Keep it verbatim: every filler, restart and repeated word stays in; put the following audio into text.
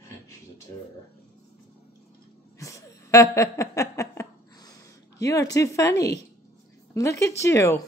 She's a terror. You are too funny. Look at you.